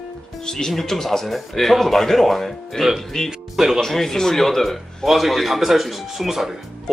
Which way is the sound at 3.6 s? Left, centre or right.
Centre.